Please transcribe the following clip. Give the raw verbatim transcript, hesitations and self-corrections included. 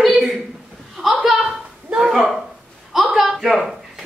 Encore. Non. Encore. Tiens.